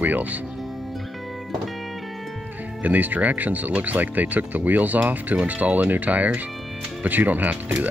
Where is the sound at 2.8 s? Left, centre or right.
Right.